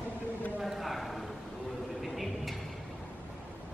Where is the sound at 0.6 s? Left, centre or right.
Centre.